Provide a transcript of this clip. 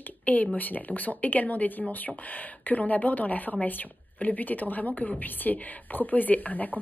Et émotionnel. Donc ce sont également des dimensions que l'on aborde dans la formation. Le but étant vraiment que vous puissiez proposer un accompagnement.